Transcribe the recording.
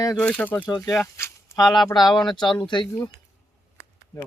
જોઈ શકો છો કે ફાલ આપણે આવવાનું ચાલુ થઈ ગયું.